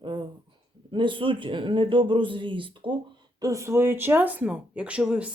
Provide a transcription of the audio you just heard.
несуть недобру звістку, то своєчасно, якщо ви